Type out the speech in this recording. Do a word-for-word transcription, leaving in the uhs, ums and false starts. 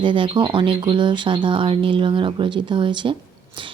দেখো অনেকগুলো সাদা আর নীল রঙের অপরাজিতা হয়েছে।